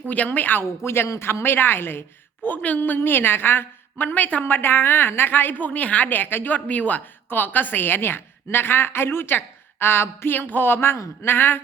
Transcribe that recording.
กูยังไม่เอากูยังทำไม่ได้เลย พวกหนึ่งมึงนี่นะคะ มันไม่ธรรมดานะคะไอ้พวกนี้หาแดกกับยอดวิวอ่ะเกาะกระแสเนี่ยนะคะให้รู้จัก เพียงพอมั่งนะคะ